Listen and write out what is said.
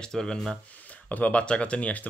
আসতে পারবেন না, অথবা বাচ্চা কাচ্চা নিয়ে আসতে।